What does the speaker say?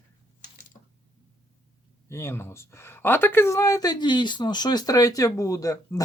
Інгус. А таки, знаєте, дійсно, щось третє буде.